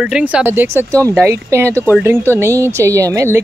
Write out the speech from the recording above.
Drinks आप देख सकते हो, हम डाइट पे हैं तो कोल्ड ड्रिंक तो नहीं चाहिए हमें।